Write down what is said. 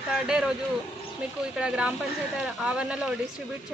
Third day రోజు మీకు ఇక్కడ గ్రామ పంచాయతీ ఆవరణలో డిస్ట్రిబ్యూట్.